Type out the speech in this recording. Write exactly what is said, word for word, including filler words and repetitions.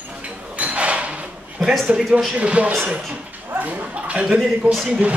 Brest a déclenché le plan Orsec, a donné les consignes de